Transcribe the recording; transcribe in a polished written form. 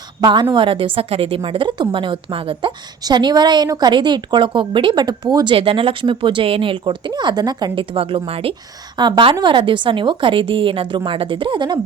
ಭಾನುವಾರ ದಿವಸ ಖರೀದಿ ಮಾಡಿದ್ರೆ ತುಂಬಾ ಉತ್ತಮ ಆಗುತ್ತೆ. ಶನಿವಾರ ಏನು ಖರೀದಿ ಇಟ್ಕೊಳ್ಳೋಕೆ ಹೋಗ್ಬಿಡಿ, ಬಟ್ ಪೂಜೆ, ಧನಲಕ್ಷ್ಮಿ ಪೂಜೆ ಏನು ಹೇಳ್ಕೊಡ್ತೀನಿ ಅದನ್ನು ಖಂಡಿತವಾಗ್ಲೂ ಮಾಡಿ. ಭಾನುವಾರ ದಿವಸ ನೀವು ಖರೀದಿ ಏನಾದರೂ ಮಾಡೋದಿದ್ರೆ ಅದನ್ನು.